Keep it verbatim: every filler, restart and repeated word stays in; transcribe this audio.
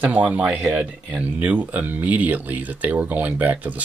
Them on my head and knew immediately that they were going back to the